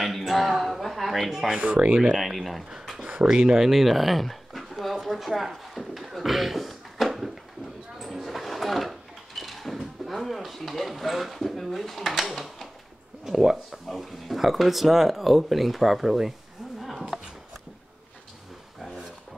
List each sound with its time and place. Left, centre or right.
0.0 s a sound: centre
1.6 s speech: right
2.1 s speech: centre
3.0 s speech: centre
3.5 s speech: centre
5.0 s a sound: centre
12.1 s speech: centre
13.2 s speech: centre
17.1 s a sound: centre